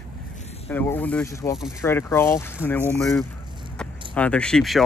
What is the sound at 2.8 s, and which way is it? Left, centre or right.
Speech, centre.